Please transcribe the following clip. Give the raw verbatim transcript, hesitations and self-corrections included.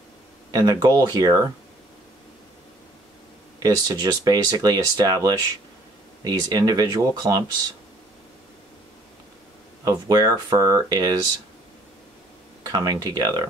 And the goal here is to just basically establish these individual clumps of where fur is coming together.